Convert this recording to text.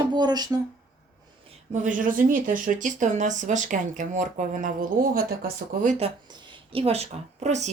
Борошно. Бо ви ж розумієте, що тісто у нас важкеньке, морква вона волога, така соковита і важка.